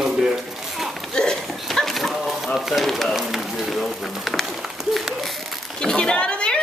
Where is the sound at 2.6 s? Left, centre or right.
Centre.